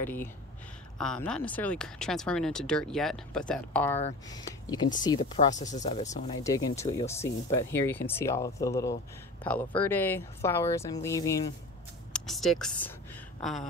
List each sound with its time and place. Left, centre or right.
0.0 s speech: centre
12.1 s speech: centre
13.4 s a sound: centre